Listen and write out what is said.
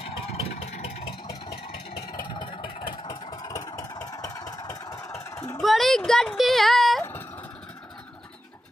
बड़ी गड्डी है।